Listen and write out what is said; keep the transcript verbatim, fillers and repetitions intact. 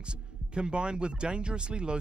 Combined with dangerously low